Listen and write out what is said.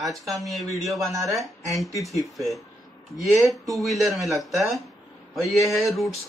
आज का हम ये वीडियो बना रहे हैं एंटी थीफ पे। ये टू व्हीलर में लगता है और ये है रूट्स।